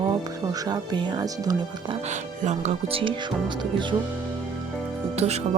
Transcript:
শসা, পেঁয়াজ, ধনেপাতা, লঙ্কা কুচি সমস্ত কিছু। তো সবাই।